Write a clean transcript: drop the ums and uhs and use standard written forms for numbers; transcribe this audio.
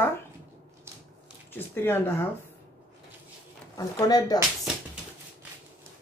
Which is 3.5, and connect that.